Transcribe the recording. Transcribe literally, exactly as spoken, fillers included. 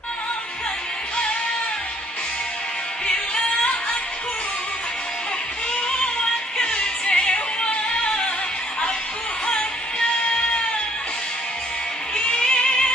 Bila aku membuat kecewa, aku hanya.